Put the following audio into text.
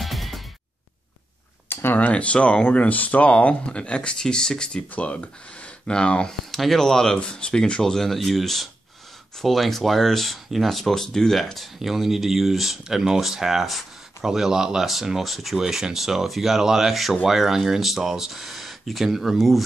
Alright, so we're going to install an XT60 plug. Now, I get a lot of speed controls in that use full-length wires. You're not supposed to do that. You only need to use at most half, probably a lot less in most situations. So if you got a lot of extra wire on your installs, you can remove